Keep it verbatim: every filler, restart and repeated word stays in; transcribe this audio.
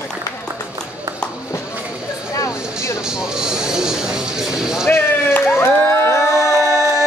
That was beautiful. Hey!